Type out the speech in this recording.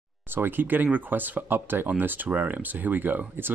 So I keep getting requests for update on this terrarium, so here we go. It's